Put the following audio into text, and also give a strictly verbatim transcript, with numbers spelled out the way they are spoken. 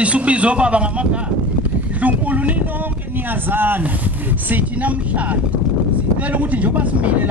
Ukubiza obaba ngamagama. Ndlunkulu, ninonke niyazana. Sithi namhlanje sicela ukuthi njengoba simile.